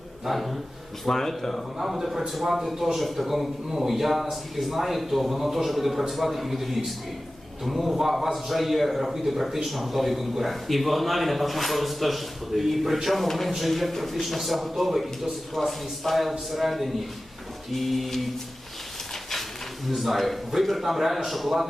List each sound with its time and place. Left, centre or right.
0.3 s a man's voice: centre
1.0 s speech: centre
1.8 s a man's voice: centre
20.0 s a man's voice: centre